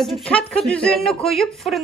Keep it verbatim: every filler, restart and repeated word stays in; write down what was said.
Kat kat üzerine koyup fırın.